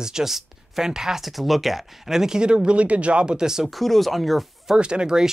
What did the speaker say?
Is just fantastic to look at. And I think he did a really good job with this, so kudos on your first integration.